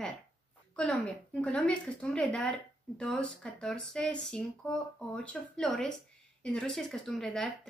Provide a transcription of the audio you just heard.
Colombia. En Colombia es costumbre dar 2, 14, 5 o 8 flores. En Rusia es costumbre dar